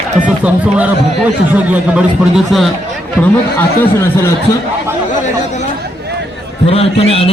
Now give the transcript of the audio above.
असं चमचमणारा भगवत चषक या कबड्डी स्पर्धेचं प्रमुख आकर्षण असेल आजचं. खऱ्या अर्थाने.